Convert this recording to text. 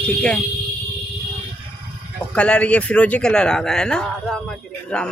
ठीक है। और कलर ये फिरोजी कलर आ रहा है ना, रामा।